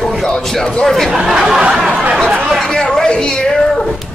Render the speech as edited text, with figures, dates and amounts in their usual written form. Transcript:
Own college town. All right, what you're looking at right here.